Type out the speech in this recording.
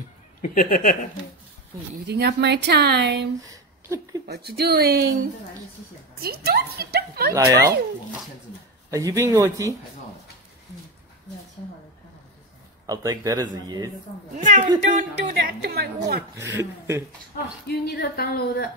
You're eating up my time. What you doing? You don't eat up my Lyle? Are you being naughty? I'll take that as a yes. No, don't do that to my work. Oh, you need to download.